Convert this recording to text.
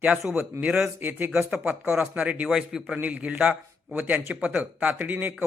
त्यासोबत मिरज येथे गस्त पथकावर असणारे DYSP Pranil Gilda व त्यांचे पथक तातडीने.